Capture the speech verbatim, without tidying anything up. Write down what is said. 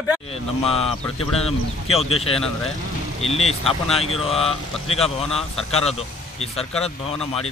ನಮ್ಮ ಪ್ರತಿಭಟನೆ ಮುಖ್ಯ ಉದ್ದೇಶ ಏನಂದರೆ, ಇಲ್ಲಿ ಸ್ಥಾಪನೆ ಆಗಿರುವ ಪತ್ರಿಕಾ ಭವನ ಸರ್ಕಾರದ್ದು. ಈ ಸರ್ಕಾರದ ಭವನ ಮಾಡಿ.